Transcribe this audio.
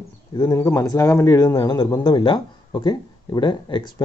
ഇത് നിങ്ങൾക്ക് മനസ്സിലാകാൻ വേണ്ടി എഴുതുന്നതാണ്, നിർബന്ധമില്ല. ഓക്കെ, ഇവിടെ.